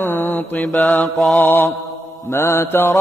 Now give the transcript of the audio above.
طباقا. ما ترى.